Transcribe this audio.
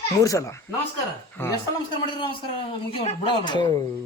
ಮೂರು ಸಲ. ನಮಸ್ಕಾರ. ಎಷ್ಟು ಸಲ ನಮಸ್ಕಾರ ಮಾಡಿದ್ರೆ ನಮಸ್ಕಾರ ಮುಗಿಯವಲ್ಲ, ಬಿಡವಲ್ಲ.